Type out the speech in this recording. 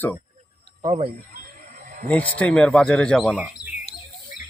তো। হ ভাই। নেক্সট টাইম আর বাজারে যাবা না।